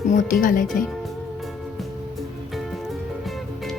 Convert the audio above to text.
मोती घालायचे.